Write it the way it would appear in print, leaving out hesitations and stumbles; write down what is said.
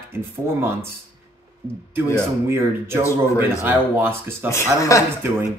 In 4 months, doing some weird Joe Rogan, ayahuasca stuff. I don't know what he's doing.